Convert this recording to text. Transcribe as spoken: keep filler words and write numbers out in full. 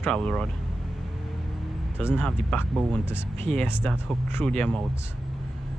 Travel rod. Doesn't have the backbone to pierce that hook through their mouth.